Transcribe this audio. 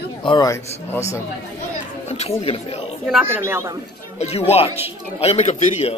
All right, awesome. I'm totally going to mail them. You're not going to mail them. You watch. I'm going to make a video.